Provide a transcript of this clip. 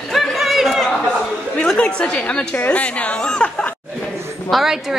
We look like such amateurs. I know. All right,